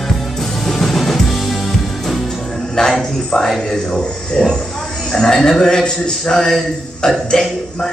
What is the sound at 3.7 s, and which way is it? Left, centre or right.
A man's voice, centre.